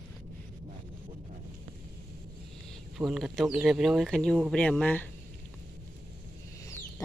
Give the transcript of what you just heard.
ฝนก็ตกอีกแล้วพี่น้องเอ้ยคันยูก็บ่ได้เอามา